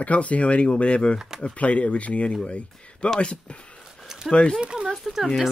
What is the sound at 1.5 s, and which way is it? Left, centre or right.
Speech, left.